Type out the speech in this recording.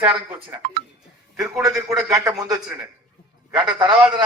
ప్రచారానికి వచ్చిన. తిరుక్కుంటే తిరుక్కుంటే గంట ముందు వచ్చిన నేను. గంట తర్వాత.